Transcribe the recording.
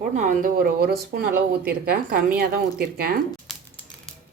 நான் வந்து ஒரு ஸ்பூன் அளவு ஊற்றிருக்கேன், கம்மியாக தான் ஊற்றிருக்கேன்.